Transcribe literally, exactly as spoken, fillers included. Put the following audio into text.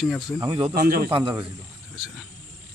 আমি যত পাঞ্জাবে ছিল। আচ্ছা।